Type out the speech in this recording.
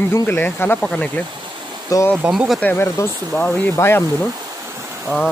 के लिए, खाना पकाने के लिए। तो बम्बू कहते हैं मेरे दोस्त, ये भाई हम दोनों।